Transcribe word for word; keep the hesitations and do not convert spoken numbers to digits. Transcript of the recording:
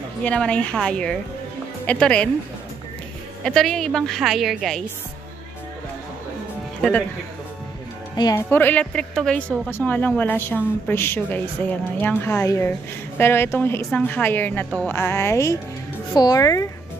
Yan naman ay Haier. Ito rin. Ito rin yung ibang Haier, guys. Ito, ito. Ayan, puro electric to, guys. So, kaso nga lang wala siyang presyo, guys. Ayan, oh, yung Haier. Pero itong isang Haier na to ay four.